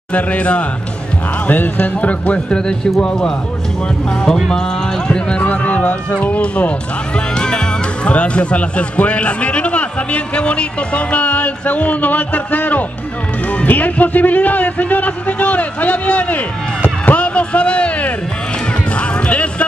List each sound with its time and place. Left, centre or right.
0.1 s speech: left
1.5 s speech: left
2.5 s speech: centre
5.5 s music: left
6.2 s a man's voice: left
18.9 s music: left